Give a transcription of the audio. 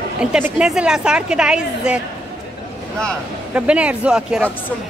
انت بتنزل الأسعار كده عايز. نعم. ربنا يرزقك يا رب. اقسم.